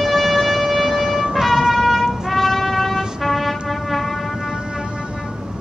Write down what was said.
(no speech)